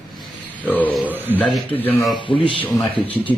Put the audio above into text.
তো director general police ওনাকে চিঠি।